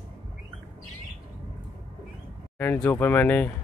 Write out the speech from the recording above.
friends जो ऊपर मैंने